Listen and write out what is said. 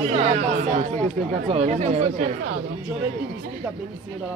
Perché stai incazzato? Perché? Giovedì mi spiega benissimo dalla.